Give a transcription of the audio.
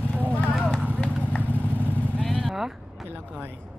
Ha? Ilakay.